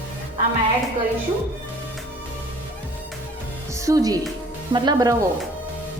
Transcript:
આમાં એડ કરીશું સૂજી, મતલબ રવો.